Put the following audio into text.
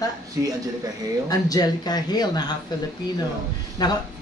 Si Angelica Hale. Angelica Hale na half Filipino.